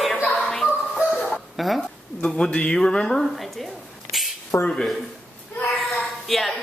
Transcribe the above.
For Halloween? Uh-huh. What, do you remember? I do. Prove it. Yeah.